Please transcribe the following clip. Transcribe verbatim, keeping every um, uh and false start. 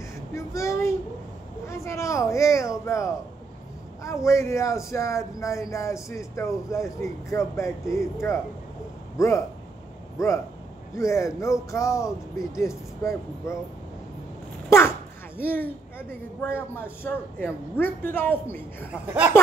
You feel me? I said, oh, hell no. I waited outside the ninety-nine cent store so that nigga come back to his car. Bruh, bruh, you had no cause to be disrespectful, bro. Bah! I hit him. That nigga grabbed my shirt and ripped it off me.